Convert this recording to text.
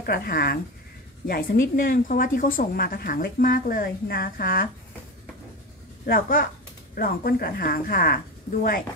กระถาง ใหญ่สักนิดนึงเพราะว่าที่เขาส่งมากระถางเล็กมากเลยนะคะ เราก็ รองก้นกระถางค่ะด้วย